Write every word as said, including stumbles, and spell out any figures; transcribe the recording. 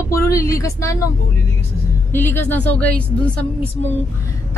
Puro lilikas na, no? Oo, lilikas na sila. Lilikas na. So guys, dun sa mismong